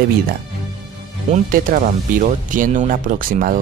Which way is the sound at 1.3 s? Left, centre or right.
Right.